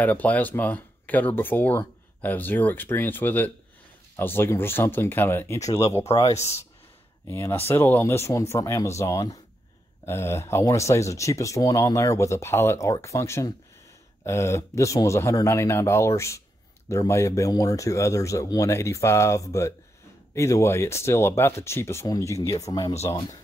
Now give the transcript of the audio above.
Had a plasma cutter before. I have zero experience with it. I was looking for something kind of entry-level price, and I settled on this one from Amazon. I want to say it's the cheapest one on there with a pilot arc function. This one was $199. There may have been one or two others at $185, but either way, it's still about the cheapest one you can get from Amazon.